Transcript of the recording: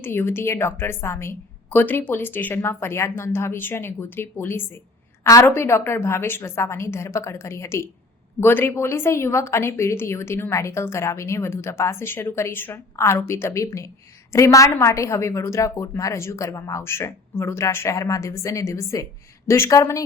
યુવતીએ ડોક્ટર સામે ગોત્રી પોલીસ સ્ટેશનમાં ફરિયાદ નોંધાવી છે અને ગોત્રી પોલીસે આરોપી ડોક્ટર ભાવેશ વસાવાની ધરપકડ કરી હતી. ગોત્રી પોલીસે યુવક અને પીડિત યુવતીનું મેડિકલ કરાવીને વધુ તપાસ શરૂ કરી છે. આરોપી તબીબને રિમાન્ડ માટે હવે વડોદરા કોર્ટમાં રજૂ કરવામાં આવશે. વડોદરા શહેરમાં દિવસે ને દિવસે દુષ્કર્મની